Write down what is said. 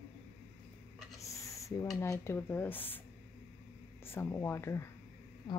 See, when I do this, some water.